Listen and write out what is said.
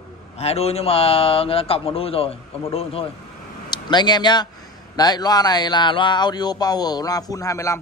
Hai đôi nhưng mà người ta cọc một đôi rồi, còn một đôi thôi. Đây anh em nhá. Đấy, loa này là loa Audio Power, loa full 25.